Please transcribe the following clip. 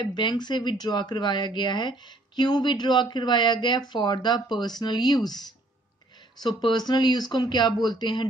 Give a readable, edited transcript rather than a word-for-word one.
Bank से withdraw करवाया गया है। क्यों विड्रॉ करवाया गया? For the personal use. So personal use को हम क्या बोलते हैं?